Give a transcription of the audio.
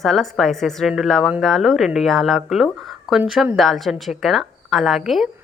Masala spices, 2 లవంగాలు, 2 యాలకులు, కొంచెం దాల్చిన చెక్కర, అలాగే.